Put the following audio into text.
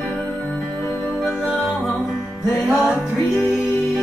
Alone. They are three.